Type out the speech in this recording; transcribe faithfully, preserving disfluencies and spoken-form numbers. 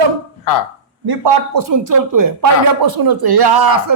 हा. मी पाठपासून चलतोय, पहिल्यापासूनच आहे. हे असं.